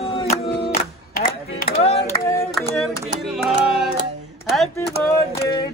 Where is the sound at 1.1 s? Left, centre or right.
Left.